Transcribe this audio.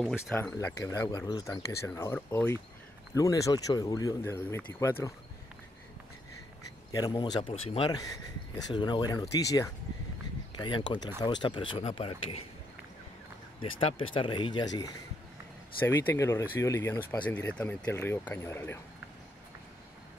Cómo está la quebrada Guaruso Tanque Senador hoy, lunes 8 de julio de 2024. Ya nos vamos a aproximar. Esa es una buena noticia, que hayan contratado a esta persona para que destape estas rejillas y se eviten que los residuos livianos pasen directamente al río Cañaveralejo.